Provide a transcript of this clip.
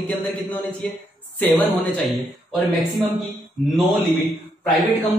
के अंदर कितने होने चाहिए? 7 होने चाहिए और मैक्सिमम की no limit. Private.